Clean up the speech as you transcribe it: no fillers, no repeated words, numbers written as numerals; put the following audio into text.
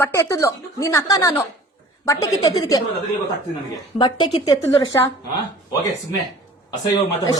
ಬಟ್ಟೆ ಎತ್ತದ್ಲು ನಿನ್ನ ಅಕ್ಕ. ನಾನು ಬಟ್ಟೆ ಕಿತ್ತು ಎತ್ತಿದಕ್ಕೆ. ಅದ್ರಲ್ಲಿ ಗೊತ್ತಾಗ್ತದೆ ನನಗೆ. ಬಟ್ಟೆ ಕಿತ್ತು ಎತ್ತದ್ಲು ರಶಾ. ಹಾ, ಓಕೆ, ಸುಮ್ನೆ ಅಸಹ್ಯವಾಗಿ ಮಾತಾಡ.